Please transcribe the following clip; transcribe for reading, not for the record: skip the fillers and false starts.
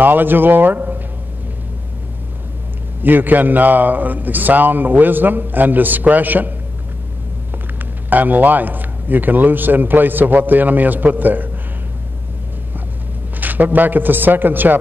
Knowledge of the Lord. You can sound wisdom and discretion and life. You can loose in place of what the enemy has put there. Look back at the second chapter.